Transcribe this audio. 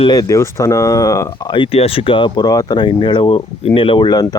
ಇಲ್ಲೇ ದೇವಸ್ಥಾನ ಐತಿಹಾಸಿಕ ಪುರಾತನ ಹಿನ್ನೆಲೆ ಉಳ್ಳಂತಹ.